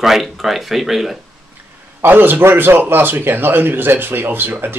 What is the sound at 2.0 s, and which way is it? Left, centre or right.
A man's voice, right.